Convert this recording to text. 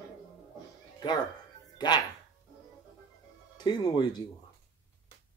Grr. Got him. Team Luigi won.